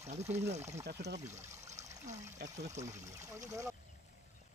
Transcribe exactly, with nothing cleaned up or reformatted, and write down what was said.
আলু কিনেছিলাম তখন চারশো টাকা পিস, একশো চল্লিশ।